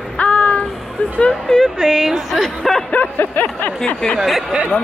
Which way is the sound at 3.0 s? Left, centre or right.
Left.